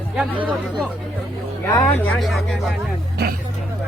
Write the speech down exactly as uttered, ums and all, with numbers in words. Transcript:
Yan, dito, dito. Yan, yan, yan, yan, yan, yan.